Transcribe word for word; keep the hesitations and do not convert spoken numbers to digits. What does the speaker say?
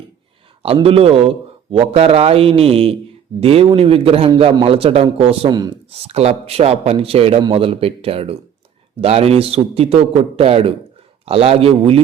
అందులో ఒక రాయిని దేవుని విగ్రహంగా మలచడం కోసం స్కల్ప్చర్ పనిచేయడం మొదలుపెట్టాడు. దానిని సుత్తితో కొట్టాడు. అలాగే ఉలి.